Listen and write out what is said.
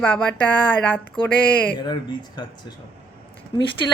বাবাটা রাত করে। পেয়ারার বীজ খাচ্ছে সব। মিষ্টি।